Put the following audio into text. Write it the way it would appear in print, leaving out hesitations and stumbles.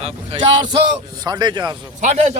400۔ 450۔ 450۔